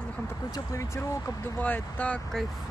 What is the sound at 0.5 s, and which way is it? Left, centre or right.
Speech, left.